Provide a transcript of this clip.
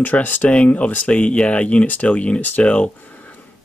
Interesting. Obviously, yeah, unit still, unit still.